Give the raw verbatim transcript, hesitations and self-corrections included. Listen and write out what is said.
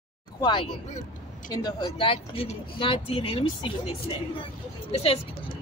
Quiet in the hood. That not D N A. Let me see what they say. It says.